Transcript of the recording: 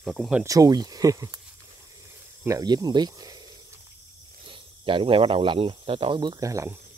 Mà cũng hên xui. Nào dính không biết. Trời lúc này bắt đầu lạnh, tối tối bước ra lạnh.